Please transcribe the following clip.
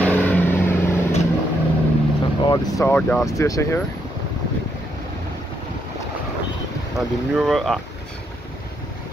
And all the Star gas station here. And the mural art.